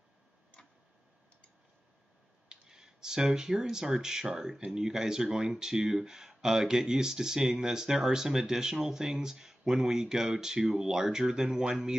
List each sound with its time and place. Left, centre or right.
2.5 s clicking: centre
3.3 s speech: centre